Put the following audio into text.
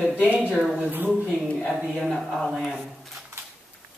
The danger with looking at the NRM.